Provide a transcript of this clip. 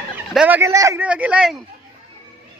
Di magiling, di magiling.